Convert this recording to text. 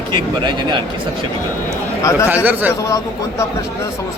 आणखी एक पर्याय ज्याने आणखी सक्षमीकरण. खासदार साहेब. अजून कोणता प्रश्न?